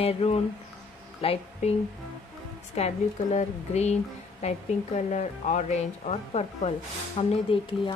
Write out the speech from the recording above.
Maroon, light pink, sky blue colour, green, light pink colour, orange और purple. हमने देख लिया।